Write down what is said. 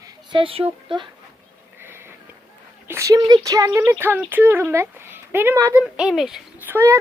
Ses yoktu. Şimdi kendimi tanıtıyorum ben. Benim adım Emir. Soyadım